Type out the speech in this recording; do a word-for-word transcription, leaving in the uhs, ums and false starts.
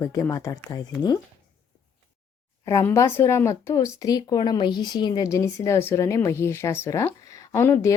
ಬಗ್ಗೆ ಮಾತಾಡ್ತಾ ಇದ್ದೀನಿ. ರಂಭಾಸುರ ಮತ್ತು ಸ್ತ್ರೀಕೋಣ ಮಹಿಷಿಯಿಂದ ಜನಿಸಿದ ಅಸುರನೇ ಮಹಿಷಾಸುರ. ಅವನು ದೇವ.